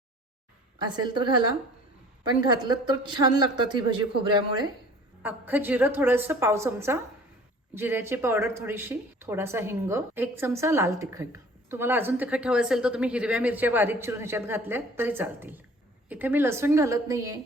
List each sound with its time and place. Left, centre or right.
0.8 s speech: centre
2.4 s speech: centre